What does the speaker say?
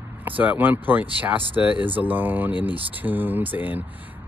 So at one point, Shasta is alone in these tombs, and